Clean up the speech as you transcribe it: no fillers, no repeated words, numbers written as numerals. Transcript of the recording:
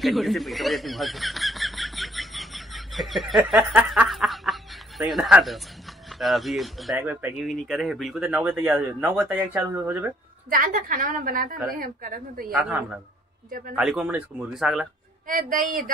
से पैसा बचे मत। सही बता दो। तो अभी बैग वैग पैकिंग भी नहीं करे है बिल्कुल। तो 9 बजे तैयार हो, 9 बजे तैयार चालू हो जाबे। जान था खाना वाना बनाता, मैं हम करत हूँ तैयारी। खाना बना? जब काली कौन बना इसको मुर्गी साग ला? ए दही।